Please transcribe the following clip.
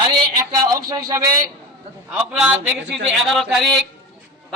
তারই একটা অংশ হিসাবে আমরা দেখেছি যে 11 তারিখ।